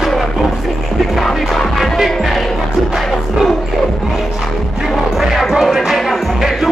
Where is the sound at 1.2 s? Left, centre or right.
Centre.